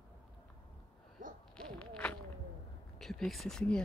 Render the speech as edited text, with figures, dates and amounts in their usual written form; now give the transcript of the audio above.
Köpek sesi geldi.